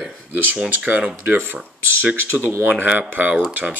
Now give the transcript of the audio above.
This one's kind of different. 6 to the 1/2 power times